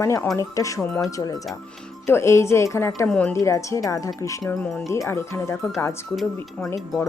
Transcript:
মানে অনেকটা সময় চলে যাওয়া। তো এই যে এখানে একটা মন্দির আছে, রাধা কৃষ্ণর মন্দির। আর এখানে দেখো গাছগুলো অনেক বড়।